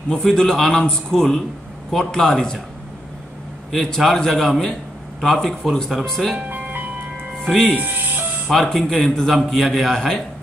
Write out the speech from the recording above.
मुफीदुल आनम school Kotla ELISA, ये चार जगह में ट्रैफिक पुलिस तरफ से फ्री पार्किंग का इंतज़ाम किया गया है।